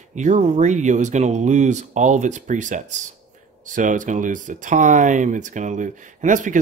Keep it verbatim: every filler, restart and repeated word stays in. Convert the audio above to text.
Your radio is gonna lose all of its presets. So it's gonna lose the time, it's gonna lose, and that's because